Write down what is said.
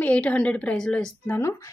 800 ప్రైస్లో ఇస్తున్నాను.